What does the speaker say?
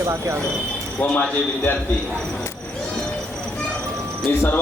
व माझे विद्यार्थी, मी सर्व.